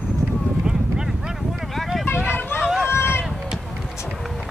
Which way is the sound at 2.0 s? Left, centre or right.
Left.